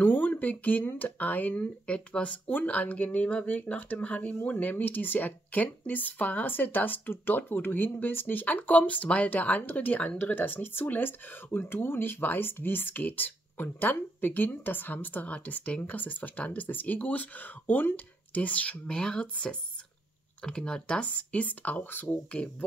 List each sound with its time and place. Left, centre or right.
0.0 s speech: left